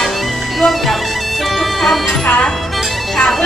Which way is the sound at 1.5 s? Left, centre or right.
Centre.